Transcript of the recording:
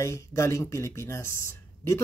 Galing Pilipinas. Dito.